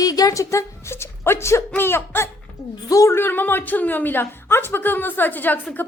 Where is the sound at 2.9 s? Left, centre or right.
Left.